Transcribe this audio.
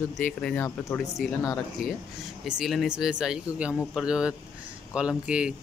जो देख रहे हैं यहाँ पर थोड़ी सीलन आ रखी है। ये सीलन इस वजह से आई क्योंकि हम ऊपर जो है कॉलम की।